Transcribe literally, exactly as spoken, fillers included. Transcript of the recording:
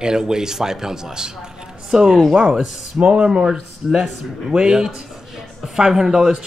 And it weighs five pounds less. So wow, it's smaller, more less weight, five hundred dollars.